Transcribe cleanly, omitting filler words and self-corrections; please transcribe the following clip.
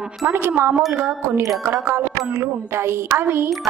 మనకి మామూలుగా కొన్ని రకరకాల పనులు ఉంటాయి. అవి.